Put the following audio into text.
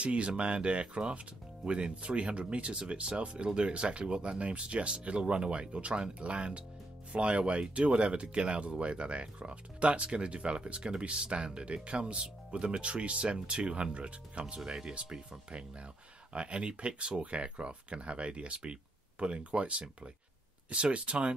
Sees a manned aircraft within 300 meters of itself, it'll do exactly what that name suggests. It'll run away. It'll try and land, fly away, do whatever to get out of the way of that aircraft. That's going to develop. It's going to be standard. It comes with the Matrice M200, comes with ADS-B from Ping now. Any Pixhawk aircraft can have ADS-B put in quite simply. So it's time.